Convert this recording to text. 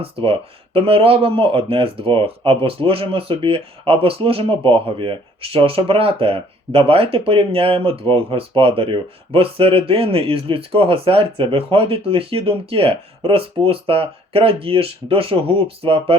То ми робимо одне з двох: або служимо собі, або служимо Богові. Що ж обрати? Давайте порівняємо двох господарів, бо з середини із людського серця виходять лихі думки, розпуста, крадіж, душогубства,